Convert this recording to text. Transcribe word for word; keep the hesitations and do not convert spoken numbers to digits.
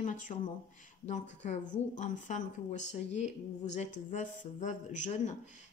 Prématurément. Donc que vous, homme, femme, que vous soyez, ou vous êtes veuf, veuve, jeune,